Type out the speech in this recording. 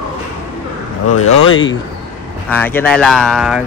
Ôi ơi. À, trên đây là.